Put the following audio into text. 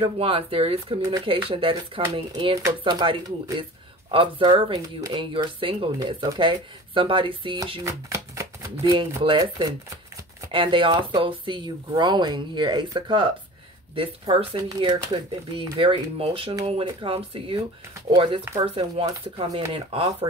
Of Wands, there is communication that is coming in from somebody who is observing you in your singleness, okay? Somebody sees you being blessed and they also see you growing here. Ace of Cups. This person here could be very emotional when it comes to you, or this person wants to come in and offer.